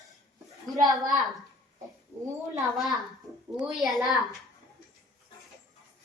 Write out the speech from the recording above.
గురవ, ఊలవ, ఊయల.